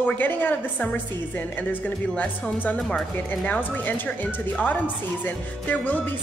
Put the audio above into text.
We're getting out of the summer season and there's going to be less homes on the market, and now as we enter into the autumn season, there will be